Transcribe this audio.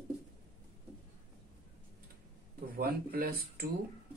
तो 1 + 2।